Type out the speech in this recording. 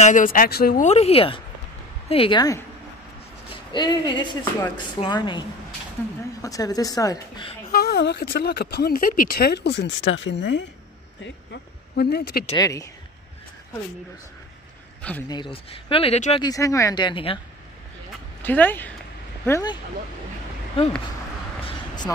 No, there was actually water here. There you go. Ooh, this is like slimy. What's over this side? Oh, look, it's like a pond. There'd be turtles and stuff in there. Wouldn't there? It's a bit dirty. Probably needles. Probably needles. Really, do druggies hang around down here? Yeah. Do they? Really? A lot more. Oh.